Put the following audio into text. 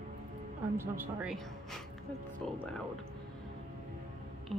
I'm so sorry. That's so loud.